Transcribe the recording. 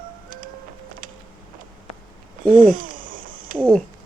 อู้ อู้